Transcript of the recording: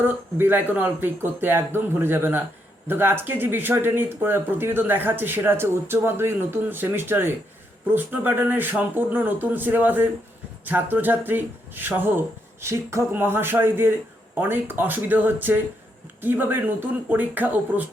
Bell icon all click করতে একদম ভুলে যাবে না। দেখো, আজকে যে বিষয়টা নিয়ে প্রতিবেদন দেখাচ্ছে সেটা হচ্ছে উচ্চ মাধ্যমিক নতুন সেমিস্টারে প্রশ্ন প্যাটার্নের সম্পূর্ণ নতুন সিলেবাসে ছাত্রছাত্রী সহ শিক্ষক মহাশয়দের অনেক অসুবিধা হচ্ছে। কিভাবে নতুন পরীক্ষা ও প্রশ্ন।